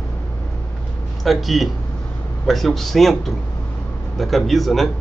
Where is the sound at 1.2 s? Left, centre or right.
Centre.